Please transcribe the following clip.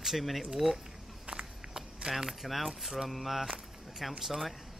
2-minute walk down the canal from the campsite.